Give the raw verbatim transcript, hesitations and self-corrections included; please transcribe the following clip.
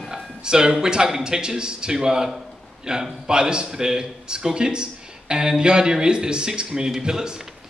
So we're targeting teachers to uh, uh, buy this for their school kids. And the idea is there's six community pillars.